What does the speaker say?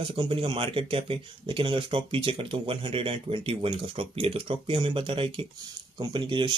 Company का market cap है, लेकिन अगर stock P check करें तो 121 का स्टॉक पी है। तो स्टॉक पी हमें बता रहा है कि कंपनी के जो